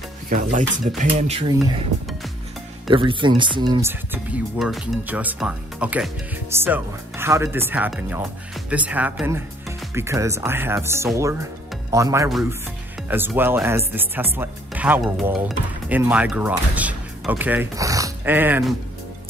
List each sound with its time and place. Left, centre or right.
0.3 s speech: right
2.9 s speech: centre
12.3 s speech: centre